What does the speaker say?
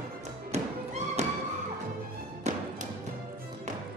(no speech)